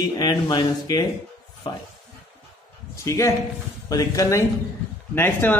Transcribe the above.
And minus के 5। ठीक है, कोई दिक्कत नहीं। नेक्स्ट है।